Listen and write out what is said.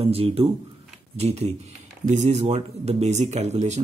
G2, G3. This is what the basic calculation.